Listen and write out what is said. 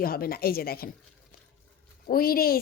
হবে না। এই যে দেখেন, ওই রে।